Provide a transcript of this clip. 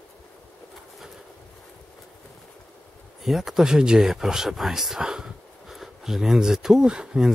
Jak to się dzieje, proszę Państwa, że między